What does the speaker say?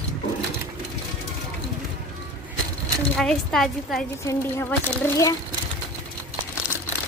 Guys ताजी ताजी ठंडी हवा चल रही है।